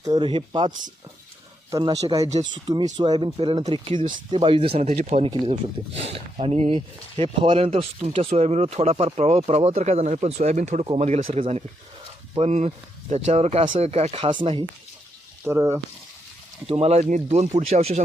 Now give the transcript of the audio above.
तर हे 5 तणनाशक आहेत जे तुम्ही सोयाबीन पेरल्यानंतर 21 दिवस ते 22 दिवसांनी त्याची फवारणी केली जाऊ शकते. आणि हे फवारल्यानंतर तुमच्या सोयाबीनवर थोडाफार प्रभाव तर काय जाणार, पण सोयाबीन थोडं कोमात गेल्यासारखं जाणार, पण त्याच्यावर काय असं काय खास नाही. तर तुम्हाला मी 2 पुढचे औषध.